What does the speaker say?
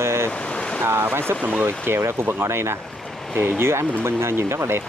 Quán súp nè mọi người, chèo ra khu vực ngoài đây nè. Thì dưới ánh bình minh nhìn rất là đẹp.